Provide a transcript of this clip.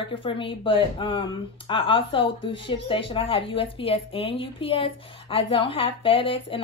Working for me, but I also through ShipStation I have USPS and UPS. I don't have FedEx, and